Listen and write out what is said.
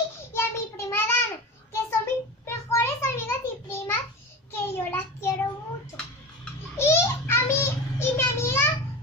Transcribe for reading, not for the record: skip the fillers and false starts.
Y a mi prima Dana, que son mis mejores amigas y primas, que yo las quiero mucho. Y mi amiga.